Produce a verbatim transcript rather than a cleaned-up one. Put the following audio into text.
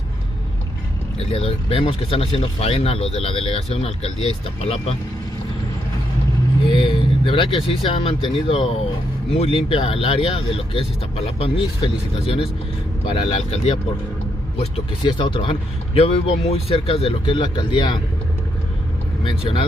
El día de hoy vemos que están haciendo faena los de la delegación Alcaldía Iztapalapa. Eh, de verdad que sí se ha mantenido muy limpia el área de lo que es Iztapalapa. Mis felicitaciones para la alcaldía, por puesto que sí ha estado trabajando. Yo vivo muy cerca de lo que es la alcaldía mencionada.